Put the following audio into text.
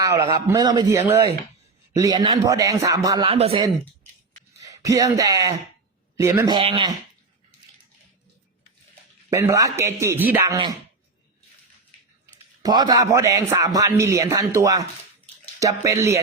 หรอครับ ไม่ต้องไปเถียงเลย เหรียญนั้นพ่อแดง3,000 ล้านเปอร์เซ็นต์ เพียงแต่เหรียญมันแพงไง เป็นพระเกจิที่ดังไง เพราะถ้าพ่อแดง3,000มีเหรียญทันตัว จะเป็นเหรียญ